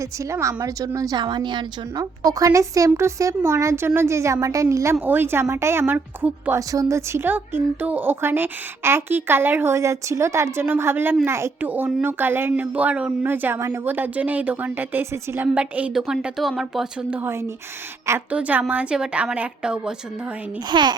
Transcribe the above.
এসেছিলাম আমার জন্য জামা নেওয়ার জন্য। ওখানে same to same মনার জন্য যে জামাটা নিলাম ওই জামাটাই আমার খুব পছন্দ ছিল, কিন্তু ওখানে একই কালার হয়ে যাচ্ছিলো, তার জন্য ভাবলাম না একটু অন্য কালার নেব আর অন্য জামা নেব, তার জন্য এই দোকানটাতে এসেছিলাম। বাট এই দোকানটাতেও আমার পছন্দ হয়নি। এত জামা আছে বাট আমার একটাও পছন্দ হয়নি। হ্যাঁ।